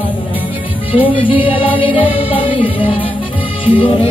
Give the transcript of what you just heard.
Come gira la ninella mia, ci vorrei.